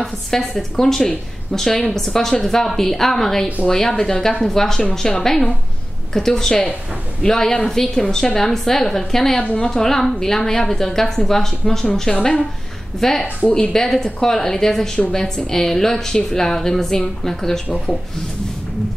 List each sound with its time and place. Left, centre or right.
0.0 s a woman's voice: centre
17.6 s speech: left